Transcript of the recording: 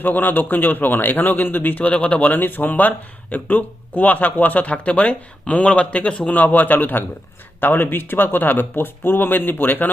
পরগনা, দক্ষিণ চব্বিশ পরগনা, এখানেও কিন্তু বৃষ্টিপাতের কথা বলেনি। সোমবার একটু কুয়াশা কুয়াশা থাকতে পারে, মঙ্গলবার থেকে শুকনো আবহাওয়া চালু থাকবে। তাহলে বৃষ্টিপাত কোথায় হবে? পূর্ব মেদিনীপুর, এখানেও।